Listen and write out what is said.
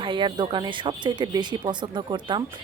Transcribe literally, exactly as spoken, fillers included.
ভাইয়ার দোকানে সবচাইতে বেশি পছন্দ করতাম।